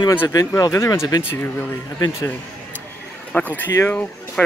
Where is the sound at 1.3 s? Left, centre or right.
Left.